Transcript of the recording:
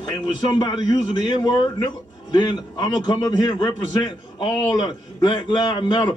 And when somebody using the N-word, nigga, then I'm going to come up here and represent all the Black Lives Matter.